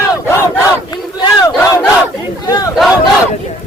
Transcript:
Down, down.